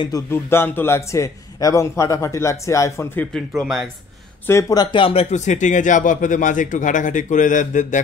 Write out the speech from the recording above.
কিন্তু দুর্দান্ত লাগছে এবং ফাটাফাটি লাগছে iPhone 15 Pro Max। So এই প্রোডাক্টে আমরা একটু সেটিংয়ে যাবো, আপনাদের মাঝে একটু ঘাটাঘাটি করে।